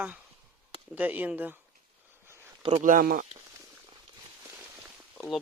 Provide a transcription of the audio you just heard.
Де-інде проблема.